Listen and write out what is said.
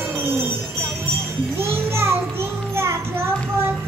Zinga, zinga, klopot.